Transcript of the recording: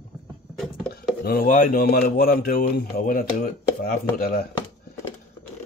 I don't know why, no matter what I'm doing or when I do it, if I have Nutella,